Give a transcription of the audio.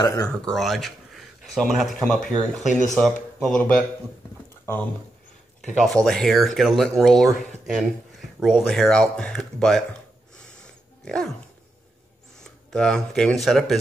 It in her garage. So I'm gonna have to come up here and clean this up a little bit. Take off all the hair, get a lint roller and roll the hair out. But yeah, the gaming setup is